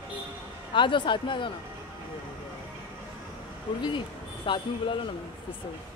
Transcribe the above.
आ जाओ, साथ में आ जाओ ना। पूर्वी जी, साथ में बुला लो ना मैं सिस्टर।